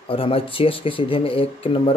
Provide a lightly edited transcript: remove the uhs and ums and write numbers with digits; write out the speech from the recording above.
और हमारे चेस्ट के सीधे में 1 नंबर।